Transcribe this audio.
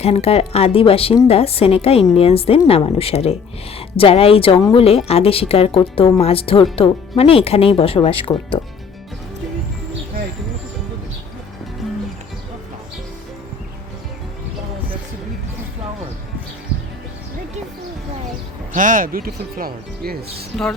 এখানকার আদি বাসিন্দা সেনেকা ইন্ডিয়ান্সদের নামানুসারে, যারা এই জঙ্গলে আগে শিকার করত, মাছ ধরতো, মানে এখানেই বসবাস করত। হ্যাঁ, beautiful flower, yes.